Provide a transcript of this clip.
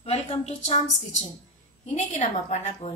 Welcome to Cham's Kitchen. இன்னைக்கு நம்ம பண்ண போகிறது